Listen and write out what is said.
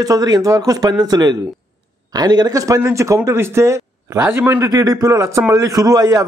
చౌదరి ఇంతవరకు స్పందించలేదు. ఆయన గనక స్పందించి కౌంటర్ ఇస్తే రాజమండ్రి టీడీపీలో రచ్చ మళ్లీ షురూ అయ్యే.